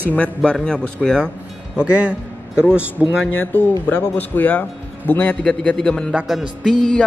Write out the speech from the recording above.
Matte barnya bosku ya. Oke, terus bunganya itu berapa bosku ya? Bunganya 333 menandakan setiap